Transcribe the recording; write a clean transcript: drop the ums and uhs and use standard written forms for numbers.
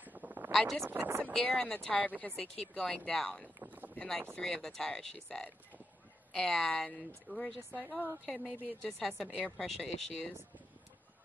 I just put some air in the tire because they keep going down in like 3 of the tires, she said. And we were just like, oh, okay, maybe it just has some air pressure issues.